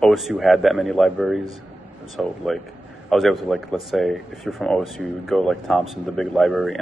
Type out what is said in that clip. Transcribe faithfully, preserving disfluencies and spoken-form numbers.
O S U had that many libraries. So like I was able to, like, let's say if you're from O S U, you go like Thompson, the big library.